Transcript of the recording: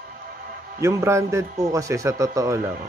Yung branded po kasi, sa totoo lang,